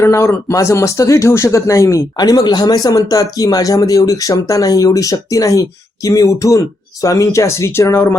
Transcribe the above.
चरणावर माझं मस्तकही ठेवू शकत नाही मी. आणि मग लहामायसा म्हणतात की माझ्यामध्ये एवढी क्षमता नाही, एवढी शक्ती नाही की मी उठून स्वामींच्या श्रीचरणावर.